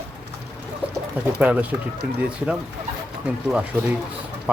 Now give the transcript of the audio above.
তাকে paralysis treatment দিয়েছিলাম, কিন্তু আসলেই।